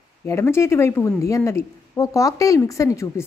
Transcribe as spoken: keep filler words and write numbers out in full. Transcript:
ఎడమ చేతి వైపు ఉంది అన్నది ఓ కాక్టైల్ మిక్సర్ని చూపిస్తూ.